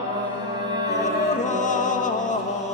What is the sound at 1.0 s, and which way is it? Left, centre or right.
Music, left.